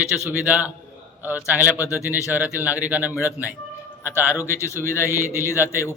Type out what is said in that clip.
सुविधा चांगल्या पद्धतीने शहरातील नागरिकांना मिळत नाही. आता आरोग्याची सुविधा ही दिली जाते.